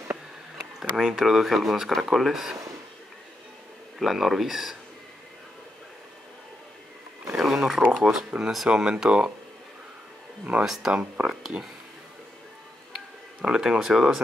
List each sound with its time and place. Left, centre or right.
0.6 s a sound: centre
1.0 s speech: centre
4.0 s speech: centre
7.2 s a sound: centre
7.9 s speech: centre
8.6 s speech: centre
10.6 s speech: centre
11.2 s speech: right
12.9 s speech: centre